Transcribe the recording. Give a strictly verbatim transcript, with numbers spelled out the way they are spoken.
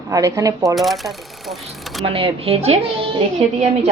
আর এখানে পলোয়াটা মানে ভেজে রেখে দিয়ে আমি।